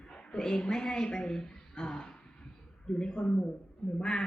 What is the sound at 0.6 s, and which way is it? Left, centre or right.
A woman's voice, centre.